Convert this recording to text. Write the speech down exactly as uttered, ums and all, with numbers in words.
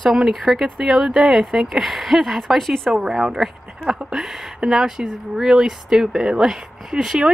So many crickets the other day, I think that's why she's so round right now. And now she's really stupid. Like, she always